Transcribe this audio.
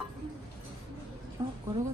あ、柄が。